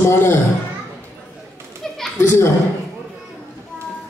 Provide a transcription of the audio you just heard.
விஷயம்.